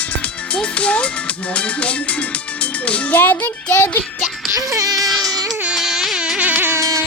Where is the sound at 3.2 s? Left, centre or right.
Left.